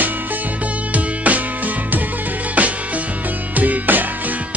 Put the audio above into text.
Beda.